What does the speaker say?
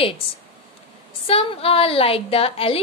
Some are like the